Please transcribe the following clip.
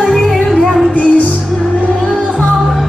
月亮的时候。